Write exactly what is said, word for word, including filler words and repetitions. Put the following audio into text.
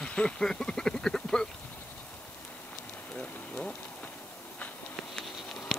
That result.